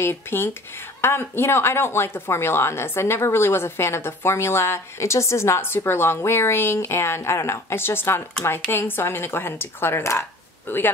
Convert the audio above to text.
Pink. You know, I don't like the formula on this. I never really was a fan of the formula. It just is not super long wearing, and I don't know. It's just not my thing, so I'm gonna go ahead and declutter that. But we got